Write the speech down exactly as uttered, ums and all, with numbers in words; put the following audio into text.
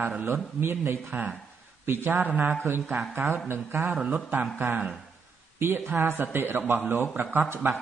រលត់មានន័យថា ពិចារណាឃើញការកើតនិងការរលត់តាមកាល។ ពាក្យថាសតិរបស់លោកប្រាកដច្បាស់។